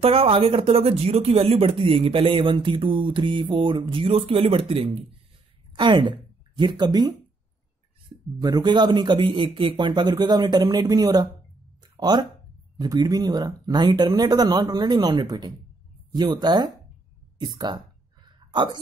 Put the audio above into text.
तक आप आगे करते रहोगे जीरो की वैल्यू बढ़ती रहेंगी, पहले 1 3 2 3 4 0 की वैल्यू बढ़ती रहेंगी। एंड ये कभी रुकेगा भी नहीं, कभी एक पॉइंट पर रुकेगा भी नहीं, टर्मिनेट भी नहीं हो रहा और रिपीट भी नहीं हो रहा, ना ही टर्मिनेट होता, non terminating, non repeating, ये होता है इसका। अब।